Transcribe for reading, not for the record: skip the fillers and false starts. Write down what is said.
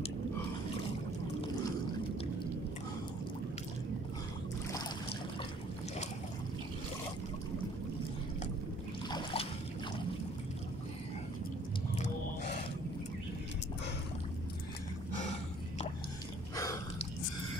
(no speech)